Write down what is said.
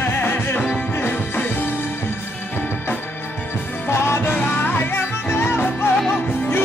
Father, I am available. You